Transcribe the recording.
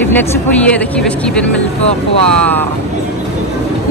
البنات شوفوا لي هذا كيفاش كيبان من الفوق. واو.